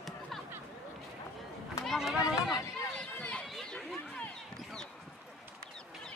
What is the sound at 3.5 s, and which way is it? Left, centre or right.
Chatter, centre.